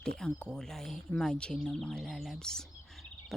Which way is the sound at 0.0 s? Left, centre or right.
Centre.